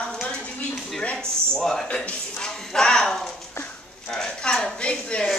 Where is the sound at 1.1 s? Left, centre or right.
Centre.